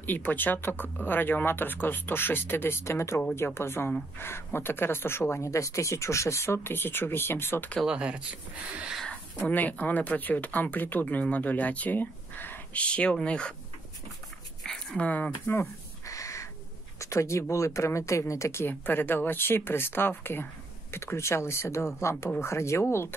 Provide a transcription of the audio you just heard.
І початок радіоаматорського 160-метрового діапазону. Ось таке розташування, десь 1600-1800 кГц. Вони працюють амплітудною модуляцією. Ще у них, ну, тоді були примітивні такі передавачі, приставки, підключалися до лампових радіол.